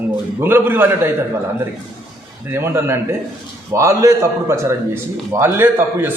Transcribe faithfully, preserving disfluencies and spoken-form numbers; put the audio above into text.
గొంగళ పురుగు వాడినట్టు అవుతుంది వాళ్ళందరికీ. నేను ఏమంటానంటే, వాళ్ళే తప్పుడు ప్రచారం చేసి వాళ్ళే తప్పు చేస్తున్నారు.